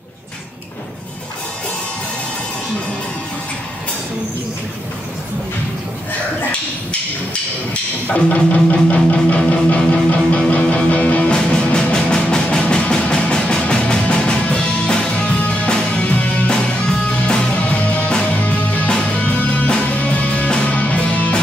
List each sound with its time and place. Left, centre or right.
8.1 s music: left
11.2 s music: centre
16.4 s music: centre
17.6 s music: left